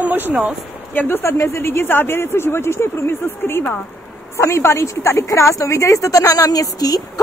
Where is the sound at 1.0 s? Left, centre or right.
Left.